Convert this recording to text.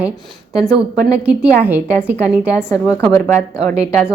त्यांचं उत्पन्न किती आहे, त्याच ठिकाणी त्या सर्व खबरबात डेटा जो.